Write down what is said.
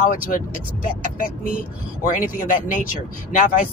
it to affect me or anything of that nature. Now, if I